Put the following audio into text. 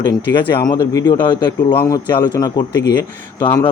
ঠিক আছে? আমাদের ভিডিওটা হয়তো একটু লং হচ্ছে আলোচনা করতে গিয়ে, তো আমরা।